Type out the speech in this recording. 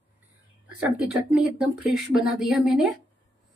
लहसुन की चटनी एकदम फ्रेश बना दिया मैंने।